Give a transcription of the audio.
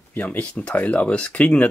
wie am echten Teil, aber es kriegen nicht